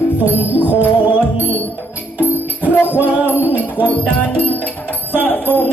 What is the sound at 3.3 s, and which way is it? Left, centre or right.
Music, left.